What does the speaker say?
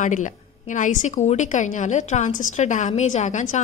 പാടില്ല. ഇങ്ങനെ IC കൂടിക്കഴിഞ്ഞാൽ ട്രാൻസിസ്റ്റർ ഡാമേജ് ആകാൻ.